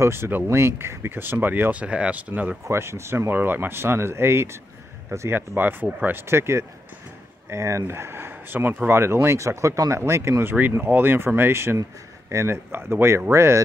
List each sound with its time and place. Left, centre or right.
0.0 s speech: right
1.7 s speech: right
2.6 s speech: right
10.5 s speech: right